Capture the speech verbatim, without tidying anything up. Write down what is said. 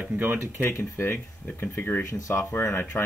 I can go into kconfig, the configuration software, and I try